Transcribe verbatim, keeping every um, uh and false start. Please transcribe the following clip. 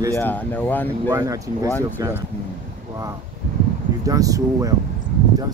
Yeah, and the one, and one at University one of Ghana. Mm. Wow, you've done so well. You've done.